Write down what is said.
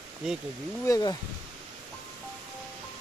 ඒකේ විව් එක.